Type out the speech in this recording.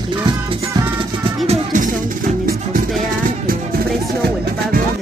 Priostes. Y de hecho son quienes costean el precio o el pago.